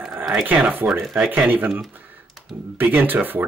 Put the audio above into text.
I can't afford it. I can't even begin to afford